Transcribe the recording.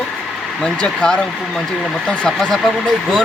మంచిగా కారం ఉప్పు మంచిగా మొత్తం సప్ప సప్పగా ఉంటాయి.